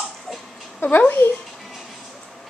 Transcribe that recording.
Arohi.